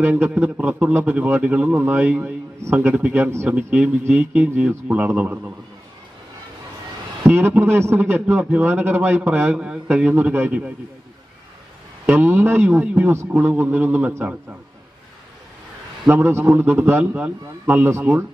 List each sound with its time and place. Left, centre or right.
0.0 s a man's voice: right
1.7 s a man's voice: right
3.2 s a man's voice: right
3.4 s a man's voice: centre
7.2 s a man's voice: right; by 10.1 s centre
10.1 s a man's voice: right
12.1 s a man's voice: right
16.1 s a man's voice: right